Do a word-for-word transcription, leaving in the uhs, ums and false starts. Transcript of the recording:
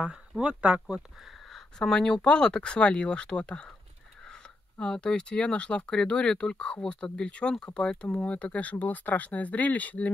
Вот так вот. Сама не упала, так свалила что-то. А, то есть я нашла в коридоре только хвост от бельчонка, поэтому это, конечно, было страшное зрелище для